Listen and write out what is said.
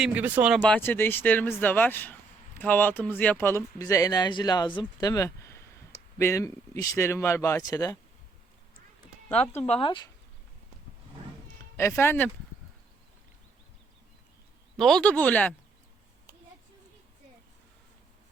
Dediğim gibi sonra bahçede işlerimiz de var. Kahvaltımızı yapalım. Bize enerji lazım, değil mi? Benim işlerim var bahçede. Ne yaptın Bahar? Efendim? Ne oldu Buğlem? İlaçım bitti.